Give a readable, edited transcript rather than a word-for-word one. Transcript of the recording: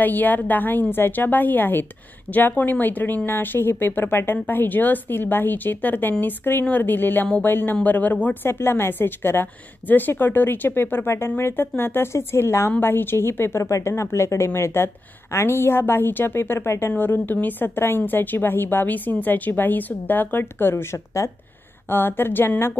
तयार 10 इंचाच्या बाही आहेत. ज्या कोणी मैत्रिणींना असे हे पेपर पॅटर्न पाहिजे असतील बाहीचे, तर त्यांनी स्क्रीनवर दिलेल्या मोबाईल नंबरवर व्हॉट्सॲपला मेसेज करा. जसे कटोरीचे पेपर पॅटर्न मिळतात ना, तसेच हे लांब बाहीचेही पेपर पॅटर्न आपल्याकडे मिळतात. आणि ह्या बाहीच्या पेपर पॅटर्नवरून तुम्ही 17 इंचाची बाही, 22 इंचाची बाहीसुद्धा कट करू शकतात. तर ज्यांना